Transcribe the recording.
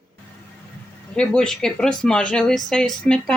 Грибочки просмажилися із сметаною.